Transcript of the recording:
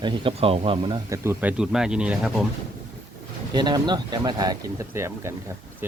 แล้วเฮ็ดกับข้าวพร้อมกันเนาะกระตูดไปตูดมาอยู่นี่แหละครับผม โอเคนะครับเนาะจะมาถ่ากินแซ่บๆกันครับ